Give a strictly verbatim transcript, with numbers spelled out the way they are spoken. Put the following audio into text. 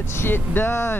Shit done.